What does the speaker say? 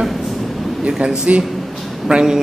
You can see bringing.